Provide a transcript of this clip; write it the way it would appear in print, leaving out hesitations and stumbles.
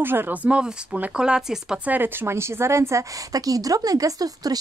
Rozmowy, wspólne kolacje, spacery, trzymanie się za ręce, takich drobnych gestów, które